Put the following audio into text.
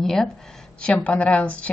Нет, чем понравилось, чем.